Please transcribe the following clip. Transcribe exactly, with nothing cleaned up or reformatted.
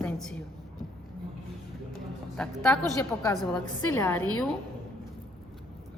Гортензію. Так, також я показувала ксилярію.